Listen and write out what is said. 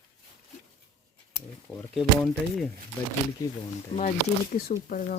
కూరకే బాగుంటాయి, బజ్జీలకి బాగుంటాయి. బజ్జీలకి సూపర్గా.